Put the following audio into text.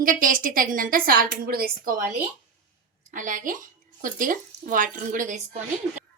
ఇంకా టేస్ట్కి తగినంత సాల్ట్ని కూడా వేసుకోవాలి. అలాగే కొద్దిగా వాటర్ని కూడా వేసుకొని.